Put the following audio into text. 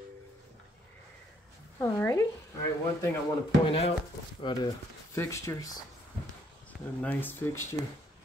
Alrighty. All right, one thing I want to point out are the fixtures. It's a nice fixture.